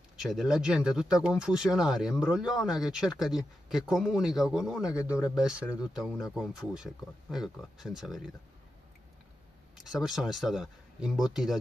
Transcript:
Cioè della gente tutta confusionaria, imbrogliona, che cerca di, che comunica con una che dovrebbe essere tutta una confusa e cosa. Ma che cosa? Senza verità. Questa persona è stata imbottita.